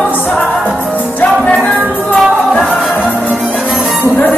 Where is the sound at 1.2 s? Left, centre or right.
Left.